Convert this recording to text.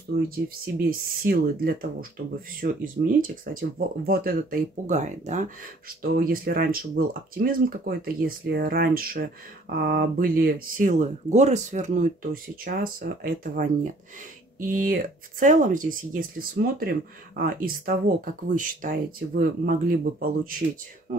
Чувствуете в себе силы для того, чтобы все изменить. И, кстати, вот это-то и пугает, да, что если раньше был оптимизм какой-то, если раньше были силы горы свернуть, то сейчас этого нет. И в целом здесь, если смотрим из того, как вы считаете, вы могли бы получить, ну,